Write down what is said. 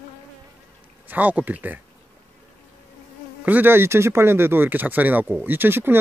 사과꽃 필 때. 그래서 제가 2018년도에도 이렇게 작살이 났고 2019년.